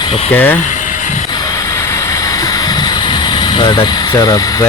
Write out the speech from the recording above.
Okay, അടച്ച റബ്ബേ.